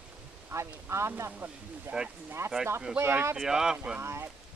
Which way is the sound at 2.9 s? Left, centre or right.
Centre.